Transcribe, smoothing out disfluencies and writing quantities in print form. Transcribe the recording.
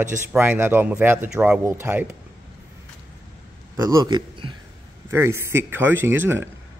Just spraying that on without the drywall tape. But look, it very thick coating, isn't it?